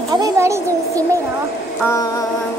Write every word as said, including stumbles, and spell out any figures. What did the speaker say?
Everybody, do you see my doll? Um.